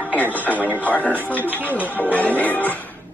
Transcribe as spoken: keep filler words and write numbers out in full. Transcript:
I just found my new partner. That's so cute, guys.